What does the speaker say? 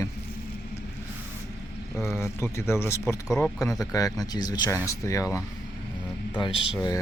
Тут іде вже спорткоробка, не така, як на тій звичайно стояла. Далі.